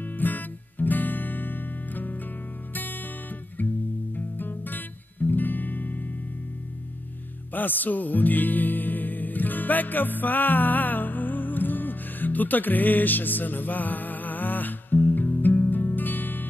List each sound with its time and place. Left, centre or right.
0.0 s music: left
4.1 s music: left
7.5 s music: left